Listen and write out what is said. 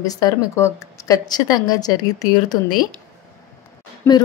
పంపిస్తారు. మీకు ఖచ్చితంగా జరిగి తీరుతుంది. మీరు.